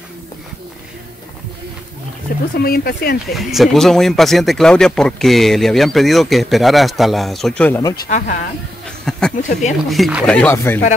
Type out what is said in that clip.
Se puso muy impaciente. Se puso muy impaciente Claudia porque le habían pedido que esperara hasta las 8 de la noche. Ajá. Mucho tiempo. Y por ahí va Félix. Para